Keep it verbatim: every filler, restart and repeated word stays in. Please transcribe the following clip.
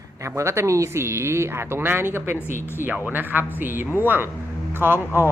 นะครับมันก็จะมีสีอ่าตรงหน้านี่ก็เป็นสีเขียวนะครับ สีม่วงทองอ่อน